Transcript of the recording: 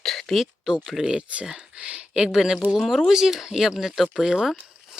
підтоплюється. Якби не було морозів, я б не топила.